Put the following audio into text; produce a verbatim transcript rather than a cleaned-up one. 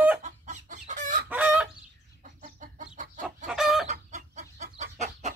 (no speech)